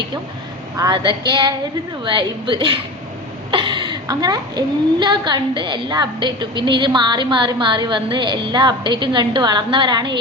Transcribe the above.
അതൊക്കെയായിരുന്നു vibe. അങ്ങനെ എല്ലാം കണ്ട് എല്ലാ അപ്ഡേറ്റും, പിന്നെ ഇത് മാറി മാറി മാറി വന്ന് എല്ലാ അപ്ഡേറ്റും കണ്ട് വളർന്നവരാണ്.